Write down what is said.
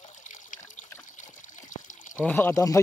O adam da.